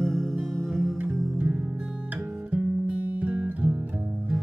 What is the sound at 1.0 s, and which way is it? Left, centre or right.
Music, right.